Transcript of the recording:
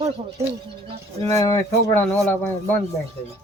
થોપડા ઓલા પાસે બંધ બંધ થઈ.